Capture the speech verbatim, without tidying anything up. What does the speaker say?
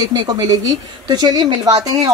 देखने को मिलेगी। तो चलिए मिलवाते हैं।